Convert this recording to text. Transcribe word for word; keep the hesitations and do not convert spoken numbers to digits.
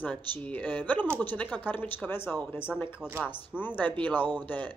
Znači, e, vrlo moguće neka karmička veza ovde za neka od vas, hm, da je bila ovde.